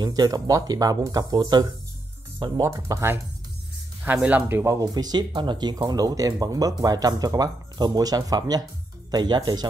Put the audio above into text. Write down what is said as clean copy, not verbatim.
Những chơi cặp boss thì 3-4 cặp vô tư. Bánh boss rất là hay. 25 triệu bao gồm phí ship, bác nào chuyển khoản đủ thì em vẫn bớt vài trăm cho các bác ở mỗi sản phẩm nha, tùy giá trị sản.